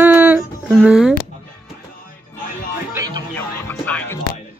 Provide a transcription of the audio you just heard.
呢種有個特大嘅。